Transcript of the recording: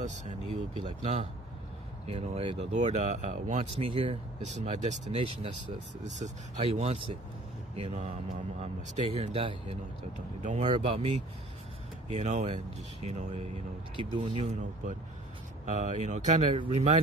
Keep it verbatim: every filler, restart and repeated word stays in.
Us, and he would be like, nah, you know, hey, the Lord uh, uh, wants me here. This is my destination. That's, that's this is how He wants it. You know, I'm I'm, I'm gonna stay here and die. You know, don't, don't worry about me. You know, and just, you know, you know, keep doing you. You know, but uh, you know, it kind of reminded.